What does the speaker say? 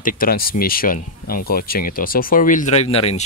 Transmission ang kotseng ito. So 4-wheel drive na rin.